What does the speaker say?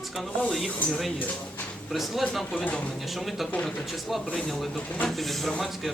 Сканували їх в реєстр. Присилають нам повідомлення, що ми такого-то числа прийняли документи від громадської.